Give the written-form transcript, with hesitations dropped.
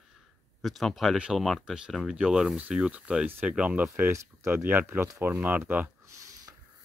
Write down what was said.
Lütfen paylaşalım arkadaşlarım videolarımızı YouTube'da, Instagram'da, Facebook'ta, diğer platformlarda.